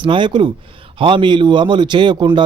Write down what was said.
నాయకులు హామీలు అమలు చేయకుండా.